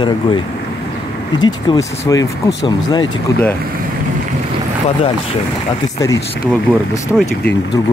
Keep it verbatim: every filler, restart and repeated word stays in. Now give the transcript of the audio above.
Дорогой, идите-ка вы со своим вкусом, знаете куда? Подальше от исторического города. Стройте где-нибудь в другом.